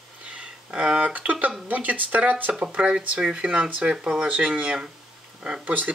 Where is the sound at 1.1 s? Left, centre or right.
Right.